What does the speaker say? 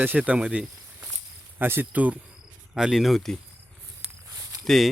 त्या शेतामध्ये अशी तूर आली नव्हती. ते.